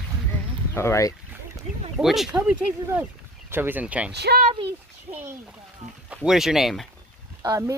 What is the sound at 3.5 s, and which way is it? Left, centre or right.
Speech, right.